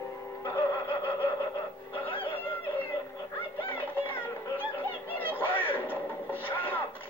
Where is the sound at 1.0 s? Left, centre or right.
Left.